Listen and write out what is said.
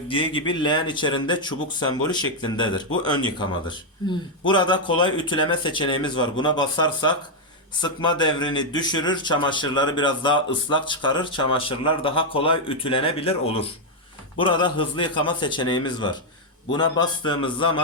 Gibi leğen içerisinde çubuk sembolü şeklindedir. Bu ön yıkamadır. Burada kolay ütüleme seçeneğimiz var. Buna basarsak sıkma devrini düşürür, çamaşırları biraz daha ıslak çıkarır, çamaşırlar daha kolay ütülenebilir olur. Burada hızlı yıkama seçeneğimiz var. Buna bastığımız zaman